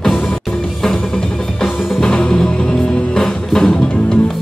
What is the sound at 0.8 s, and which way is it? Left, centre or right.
Music, centre.